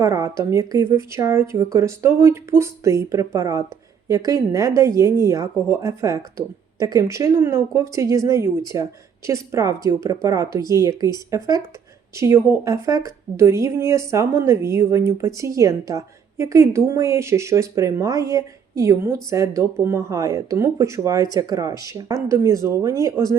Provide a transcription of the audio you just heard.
Препаратом, який вивчають, використовують пустий препарат, який не дає ніякого ефекту. Таким чином, науковці дізнаються, чи справді у препарату є якийсь ефект, чи його ефект дорівнює самонавіюванню пацієнта, який думає, що щось приймає і йому це допомагає, тому почувається краще. Рандомізовані.